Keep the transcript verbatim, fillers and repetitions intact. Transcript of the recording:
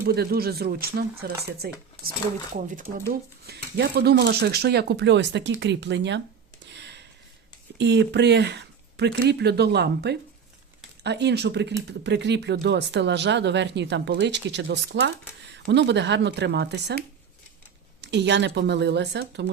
Буде дуже зручно. Зараз я цей з провідком відкладу. Я подумала, що якщо я куплю ось такі кріплення і при, прикріплю до лампи, а іншу прикріплю, прикріплю до стелажа, до верхньої там полички чи до скла, воно буде гарно триматися. І я не помилилася, тому